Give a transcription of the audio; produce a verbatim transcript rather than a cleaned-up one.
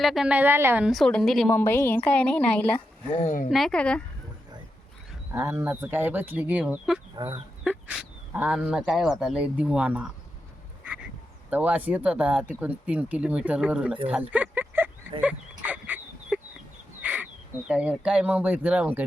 लग्न नाही झाल्यावर सोडून दिली मुंबई, काय नाही ना आईला. हम्म. नाही का ग? अन्नाचं काय बसली घेऊन. अन्न काय होता लय दिवाना, तर वास येत होता तिकडून तीन किलोमीटर वरूनच खालती. काय काय मुंबईत राहून.